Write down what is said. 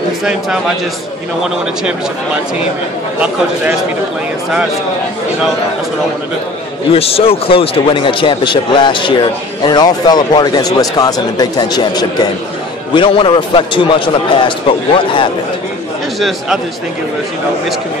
At the same time, I just, want to win a championship for my team, and my coaches asked me to play inside, so, that's what I want to do. You were so close to winning a championship last year, and it all fell apart against Wisconsin in the Big Ten championship game. We don't want to reflect too much on the past, but what happened? I just think it was, miscommunication.